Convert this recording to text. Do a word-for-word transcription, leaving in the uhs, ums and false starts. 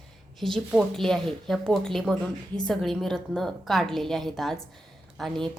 ही जी पोटली आहे, ह्या पोटलीमधून ही सगळी मी रत्न काढलेली आहेत आज. आणि.